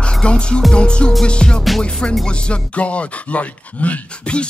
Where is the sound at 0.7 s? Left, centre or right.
Left.